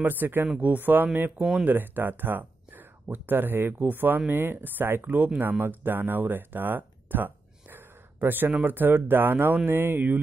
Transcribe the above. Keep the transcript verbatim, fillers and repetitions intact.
Number second, गुफा में कौन रहता था? उत्तर है, गुफा में साइक्लोप नामक दानव रहता था। प्रश्न नंबर थर्ड, दानव ने।